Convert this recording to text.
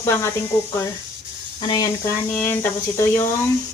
Ba ang ating cooker? Ano yan, kanin. Tapos ito yung